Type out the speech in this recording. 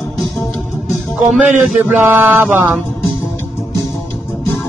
Con medio te hablaba.